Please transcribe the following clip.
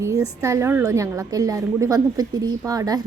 സ്ഥലമുള്ളൂ. ഞങ്ങളൊക്കെ എല്ലാവരും കൂടി വന്നപ്പോൾ ഇത്തിരി പാടായിരുന്നു.